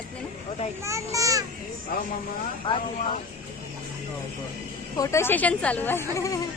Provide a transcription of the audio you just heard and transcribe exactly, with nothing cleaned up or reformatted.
Photo session चालू आहे.